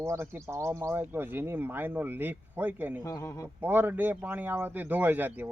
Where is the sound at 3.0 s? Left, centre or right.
Left.